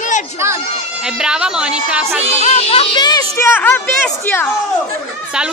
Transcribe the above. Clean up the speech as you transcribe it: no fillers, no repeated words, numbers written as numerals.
È brava Monica? Sì, a bestia, a bestia! Saluta.